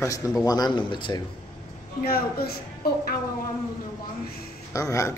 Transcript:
Press number 1 and number 2. No, it was up arrow on number 1. All right.